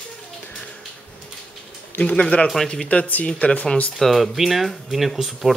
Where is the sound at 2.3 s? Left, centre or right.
Left.